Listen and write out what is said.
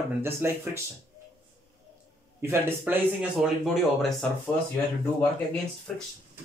Just like friction. If you are displacing a solid body over a surface, you have to do work against friction.